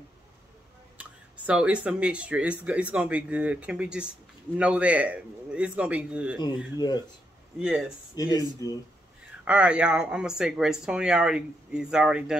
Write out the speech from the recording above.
So it's a mixture. It's gonna be good. Can we just know that it's gonna be good? Yes. Yes. It is good. All right, y'all. I'm gonna say grace. Tony is already done.